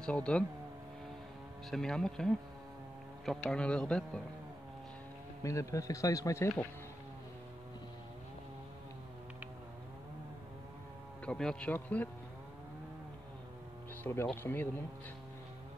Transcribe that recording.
It's all done. Semi hammock now. Dropped down a little bit, but made the perfect size for my table. Got me hot chocolate. Just a little bit hot for me at the moment.